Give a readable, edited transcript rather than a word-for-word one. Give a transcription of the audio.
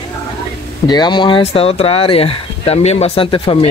Llegamos a esta otra área, también bastante familiar.